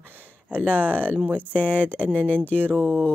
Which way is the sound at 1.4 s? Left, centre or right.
Left.